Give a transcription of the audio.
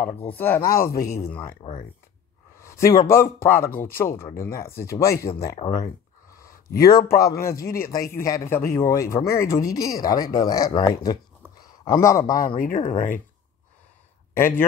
Prodigal son. I was behaving like, right? See, we're both prodigal children in that situation there, right? Your problem is you didn't think you had to tell me you were waiting for marriage when you did. I didn't know that, right? I'm not a mind reader, right? And you're